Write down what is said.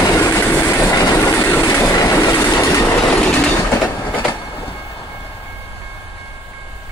(no speech)